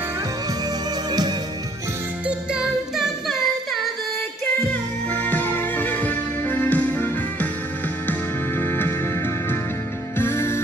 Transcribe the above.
Tu tanta falta de querer.